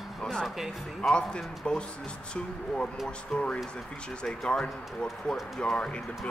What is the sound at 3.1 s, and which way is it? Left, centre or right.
Speech, centre.